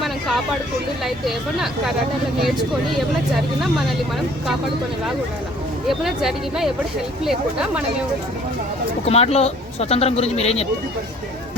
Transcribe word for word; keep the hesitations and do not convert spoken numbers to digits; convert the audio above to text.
మనం కాపాడుకుంటూ, లైక్ ఏమైనా కరాటేలో నేర్చుకొని ఏమైనా జరిగినా మనల్ని మనం కాపాడుకునేలాగా ఉండాలి. ఏమైనా జరిగినా ఎవరి హెల్ప్ లేకుండా మనమే ఉండాలి. ఒక మాటలో స్వతంత్రం గురించి మీరు ఏం చెప్తారు?